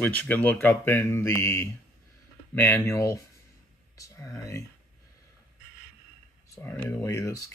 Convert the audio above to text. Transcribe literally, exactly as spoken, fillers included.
Which you can look up in the manual. Sorry. Sorry, the way this